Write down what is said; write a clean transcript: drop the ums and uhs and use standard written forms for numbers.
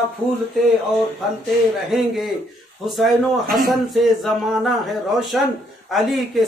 फूलते और फलते रहेंगे। हुसैनो हसन से जमाना है रोशन, अली के।